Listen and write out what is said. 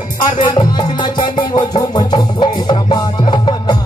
अरे नाच नचनी वो झूम झूम के झमा झम।